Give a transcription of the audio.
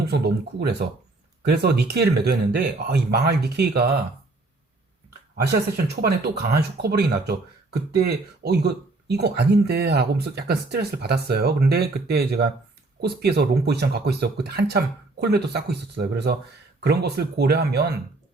변동성 너무 크고 그래서 니케이를 매도했는데 이 망할 니케이가 아시아 세션 초반에 또 강한 short covering이 났죠. 그때 이거 아닌데 하고면서 약간 스트레스를 받았어요. 근데 그때 제가 코스피에서 long 포지션 갖고 있었고 그때 한참 콜매도 쌓고 있었어요. 그래서 그런 것을 고려하면